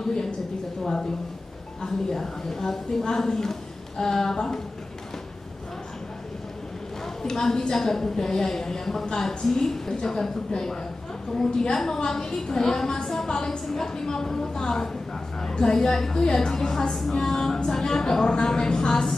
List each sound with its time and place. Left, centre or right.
1.8 s a woman's voice: centre
7.2 s a woman's voice: left
11.3 s a woman's voice: centre